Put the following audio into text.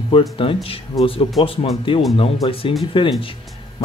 Importante, eu posso manter ou não, vai ser indiferente.